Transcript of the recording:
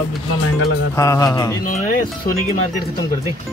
इतना महंगा लगा। हाँ। इन्होंने सोने की मार्केट खत्म कर दी।